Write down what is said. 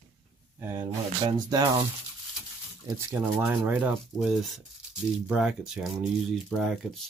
And when it bends down, it's going to line right up with these brackets here. I'm going to use these brackets.